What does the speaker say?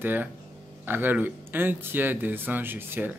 Terre avec le un tiers des anges du ciel.